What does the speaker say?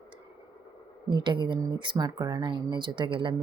ನೀಟಾಗಿ ಇದನ್ನು ಮಿಕ್ಸ್ ಮಾಡ್ಕೊಳ್ಳೋಣ ಎಣ್ಣೆ ಜೊತೆಗೆಲ್ಲ.